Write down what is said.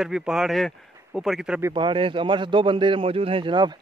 भी पहाड़ है, ऊपर की तरफ भी पहाड़ है। तो हमारे साथ दो बंदे मौजूद हैं जनाब।